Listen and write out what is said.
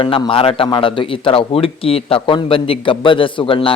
ಮಾರಾಟ ಮಾಡೋದು. ಈ ಥರ ಹುಡುಕಿ ತಗೊಂಡು ಬಂದು ಗಬ್ಬದ ಹಸುಗಳನ್ನ.